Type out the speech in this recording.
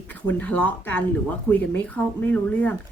คนทะเลาะกันหรือว่าคุยกันไม่รู้เรื่อง